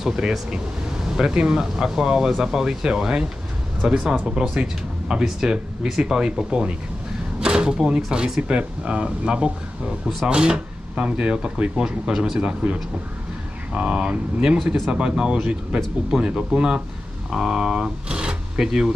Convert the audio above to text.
Sú triesky. Predtým, ako ale zapálite oheň, chcel by som vás poprosiť, aby ste vysypali popolník. Popolník sa vysype na bok ku saune, tam, kde je odpadkový kôš, ukážeme si za chvíľočku. A nemusíte sa bať naložiť pec úplne doplna, a keď ju